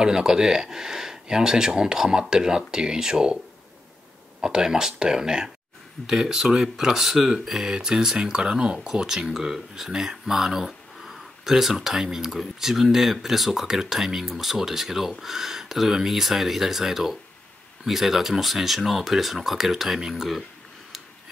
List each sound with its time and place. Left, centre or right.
0.0 s speech: centre
4.4 s speech: centre